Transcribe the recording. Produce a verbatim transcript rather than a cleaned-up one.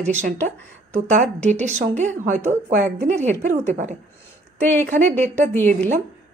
তো তার ডেটের সঙ্গে হয়তো কয়েকদিনের হেরফের হতে পারে। তো এখানে ডেটটা দিয়ে দিলাম।